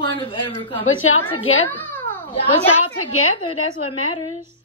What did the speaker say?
Point of ever coming. But y'all together. But y'all together. That's what matters.